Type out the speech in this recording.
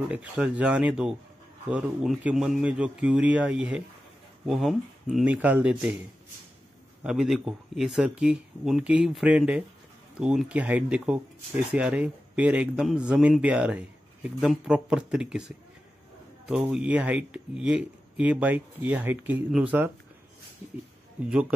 Extra जाने दो और उनके मन में जो क्यूरी आई है वो हम निकाल देते हैं। अभी देखो ये सर की उनके ही फ्रेंड है, तो उनकी हाइट देखो कैसे आ रहे, पैर एकदम ज़मीन पे आ रहे एकदम प्रॉपर तरीके से। तो ये हाइट, ये बाइक ये हाइट के अनुसार जो।